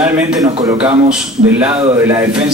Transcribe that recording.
Finalmente nos colocamos del lado de la defensa.